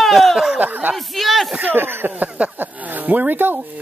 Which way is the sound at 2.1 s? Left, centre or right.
Right.